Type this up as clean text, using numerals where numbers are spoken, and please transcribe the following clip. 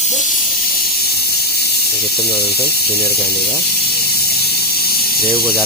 Gittim dodon song senior candidate. Dev.